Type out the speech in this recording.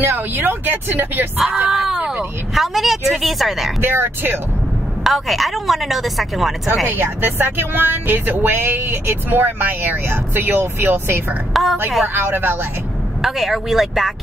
No, you don't get to know your second activity. How many activities are there? There are two. Okay, I don't want to know the second one. It's okay. Okay, yeah. The second one is it's more in my area, so you'll feel safer. Oh, okay. Like we're out of LA. Okay, are we like back